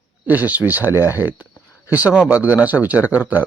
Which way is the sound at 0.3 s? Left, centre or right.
Right.